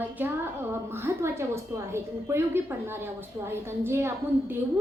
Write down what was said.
ज्या महत्त्वाच्या वस्तू आहेत, उपयोगी पडणाऱ्या वस्तू आहेत आणि जे आपण देऊ.